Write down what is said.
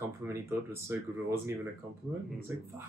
Compliment he thought was so good, it wasn't even a compliment. He was like, fuck.